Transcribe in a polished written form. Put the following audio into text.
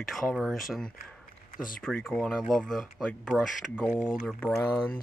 Hummers, and this is pretty cool, and I love the like brushed gold or bronze.